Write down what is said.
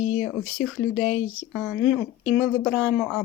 І у всіх людей, ну, і ми вибираємо.